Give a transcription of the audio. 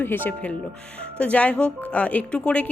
হেসে ফেললো। তো যাই হোক, একটু করে।